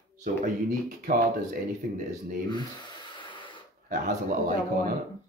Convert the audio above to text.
So a unique card is anything that is named. It has a little icon on it.